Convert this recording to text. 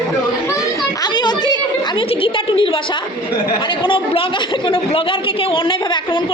আমি হচ্ছি গীতা টুনির বাসা, মানে কোনো ব্লগারকে কেউ অন্যায়ভাবে আক্রমণ।